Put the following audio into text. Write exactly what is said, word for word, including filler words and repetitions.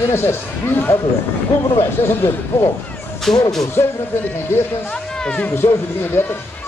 eenenzestig, wie hebben we? Koen van der Wij, zesentwintig, voorop. Gevolgd door zevenentwintig Henk Geertens. Dan zien we zeven drieëndertig.